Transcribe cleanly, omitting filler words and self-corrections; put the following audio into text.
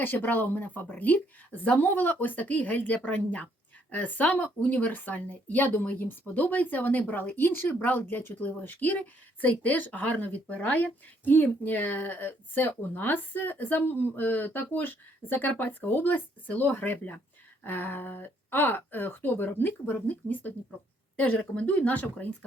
Ще брала у мене Фаберлік, замовила ось такий гель для прання. Саме універсальний. Я думаю, їм сподобається. Вони брали інший, брали для чутливої шкіри. Цей теж гарно відпирає. І це у нас також Закарпатська область, село Гребля. А хто виробник? Виробник місто Дніпро. Теж рекомендую, наша українська.